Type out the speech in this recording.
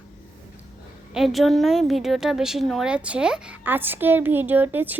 এর জন্যই ভিডিওটা বেশি নড়েছে। আজকের ভিডিওটি।